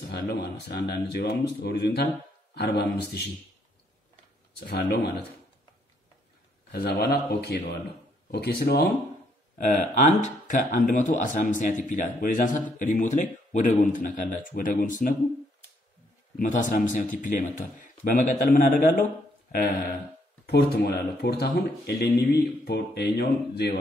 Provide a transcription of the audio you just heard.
ጽፋለሁ ማለት ነው። 11105 horizontal 45,000 ጽፋለሁ ማለት ነው። ከዛ በኋላ okay እለዋለሁ። Okay ስለው አሁን አንድ ከ115ኛ TP ይላል። ወደዛን ሰዓት remote ላይ ወደ ጎን ትነካላችሁ። ወደ ጎን ስትነኩ 115ኛው TP ላይ መጥቷል። በመቀጠል ምን አደርጋለሁ? Port እሞላለሁ። Port አሁን LNB ይሄኛውን 0።